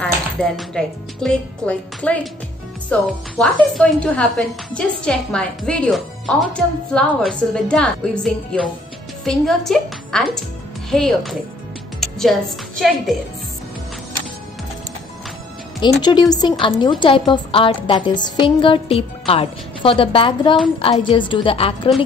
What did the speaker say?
And then right click, click, click. So what is going to happen? Just check my video. Autumn flowers will be done using your fingertip and hair clip. Just check this. Introducing a new type of art, that is fingertip art. For the background, I just do the acrylic.